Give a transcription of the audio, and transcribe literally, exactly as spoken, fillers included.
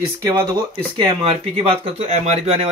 इसके बाद देखो इसके M R P की बात करते हो, M R P आने वाली।